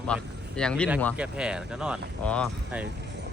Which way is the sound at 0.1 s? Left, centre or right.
Centre.